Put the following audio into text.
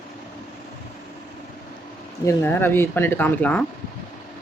இருங்க, ரவி இது பண்ணிவிட்டு காமிக்கலாம்.